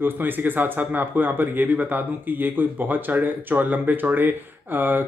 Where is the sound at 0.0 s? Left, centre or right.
Right.